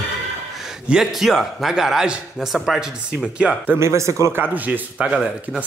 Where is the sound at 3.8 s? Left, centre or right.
Right.